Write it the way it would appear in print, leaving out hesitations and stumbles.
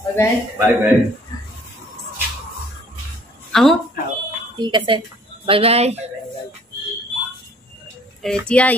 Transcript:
Bye bye. Bye bye. আহোঁ, ঠিক আছে, বাই বাই। এতিয়া।